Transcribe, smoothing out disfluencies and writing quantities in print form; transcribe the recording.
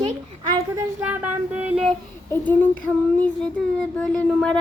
Arkadaşlar, ben böyle Ece'nin kanalını izledim ve böyle numara.